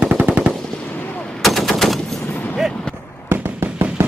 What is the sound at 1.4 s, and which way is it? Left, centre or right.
Machine gun, centre.